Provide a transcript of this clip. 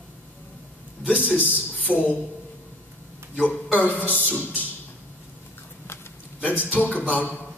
This is for your earth suit. Let's talk about